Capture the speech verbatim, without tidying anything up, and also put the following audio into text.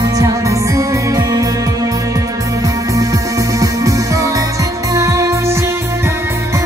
悄的碎。不过情爱有心痛。